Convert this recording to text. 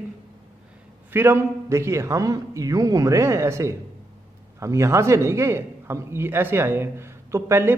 फिर हम देखिए, हम यूं घूम रहे हैं ऐसे, हम यहां से नहीं गए, हम ये ऐसे आए हैं। तो पहले।